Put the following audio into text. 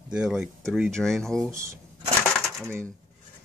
There are like 3 drain holes. I mean,